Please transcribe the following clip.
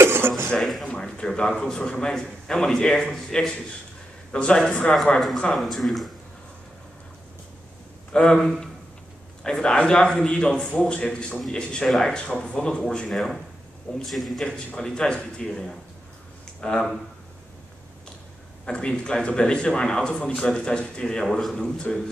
Dat te verzekeren, maar die kleur blauw klopt voor geen meter. Helemaal niet erg, want het is Axis. Dat is eigenlijk de vraag waar het om gaat natuurlijk. Een van de uitdagingen die je dan vervolgens hebt, is om die essentiële eigenschappen van het origineel om te zetten in technische kwaliteitscriteria. Ik heb hier een klein tabelletje waar een aantal van die kwaliteitscriteria worden genoemd.